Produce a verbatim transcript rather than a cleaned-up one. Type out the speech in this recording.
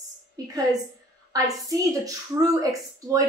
Because I see the true exploitive.